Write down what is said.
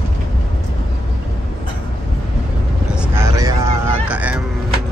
Rest area KM.